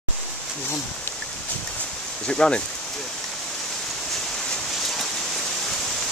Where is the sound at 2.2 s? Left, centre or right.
Centre.